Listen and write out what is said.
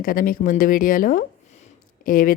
కదా మీకు ముందు వీడియోలో ఏ.